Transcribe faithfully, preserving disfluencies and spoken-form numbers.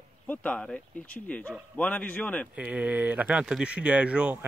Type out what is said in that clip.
Potare il ciliegio. Buona visione! E la pianta di ciliegio.